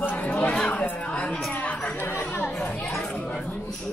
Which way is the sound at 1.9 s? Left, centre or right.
Left.